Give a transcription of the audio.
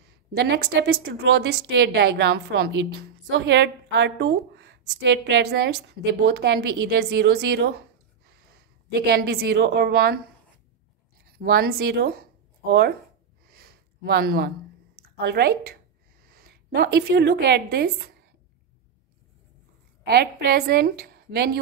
The next step is to draw the state diagram from it. So here are two state present. They both can be either 0 0, they can be 0 or 1, 1 0 or 1 1. Alright. Now if you look at this, at present when you